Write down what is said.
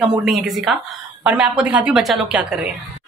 का मूड नहीं है किसी का। और मैं आपको दिखाती हूँ बच्चा लोग क्या कर रहे हैं।